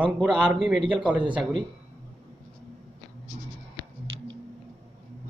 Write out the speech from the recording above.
Rangpur army medical কলেজে চাকুরি।